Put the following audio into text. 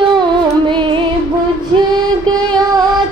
में बुझ गया।